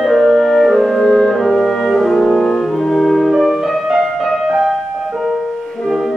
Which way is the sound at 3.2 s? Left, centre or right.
Centre.